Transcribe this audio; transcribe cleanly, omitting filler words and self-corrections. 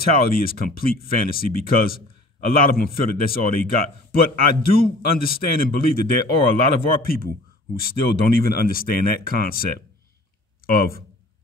Is complete fantasy because a lot of them feel that that's all they got. But I do understand and believe that there are a lot of our people who still don't even understand that concept of